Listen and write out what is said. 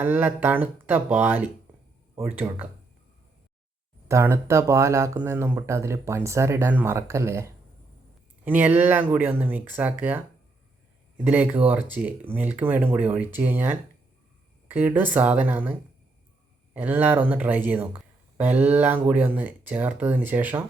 നല്ല തണുത്ത പാൽ ഒഴിച്ചു കൊടുക്കുക. തണുത്ത പാലാക്കുന്നതിന് മുമ്പിട്ട് അതിൽ പഞ്ചസാര ഇടാൻ മറക്കല്ലേ. ഇനി എല്ലാം കൂടി ഒന്ന് മിക്സാക്കുക. ഇതിലേക്ക് കുറച്ച് മിൽക്ക് മെയ്ഡും കൂടി ഒഴിച്ച് കഴിഞ്ഞാൽ കിടു സാധനമാണ്. എല്ലാവരും ഒന്ന് ട്രൈ ചെയ്ത് നോക്കുക. അപ്പോൾ എല്ലാം കൂടി ഒന്ന് ചേർത്തതിന് ശേഷം.